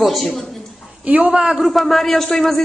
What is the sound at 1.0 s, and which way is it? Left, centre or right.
Speech, right.